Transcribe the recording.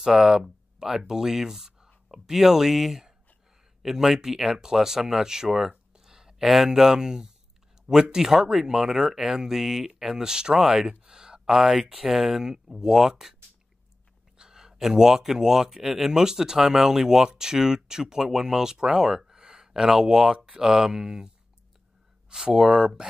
I believe, BLE. It might be ANT Plus, I'm not sure. And with the heart rate monitor and the Stryd, I can walk and walk and walk. And most of the time I only walk 2.1 miles per hour. And I'll walk for